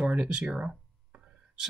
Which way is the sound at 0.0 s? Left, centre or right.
Right.